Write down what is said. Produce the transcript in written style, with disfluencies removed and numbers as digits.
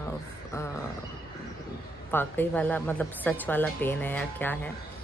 वाकई वाला, मतलब सच वाला पेन है या क्या है।